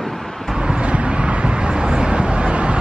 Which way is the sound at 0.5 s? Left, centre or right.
Right.